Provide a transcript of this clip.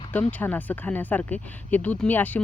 एकदम छान असं खाण्यासारखं. हे दूध मी अशी.